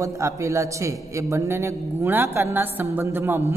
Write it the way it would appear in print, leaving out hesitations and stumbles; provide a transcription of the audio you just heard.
પદ આપેલા છે એ બંનેને ગુણાકારના સંબંધમાં.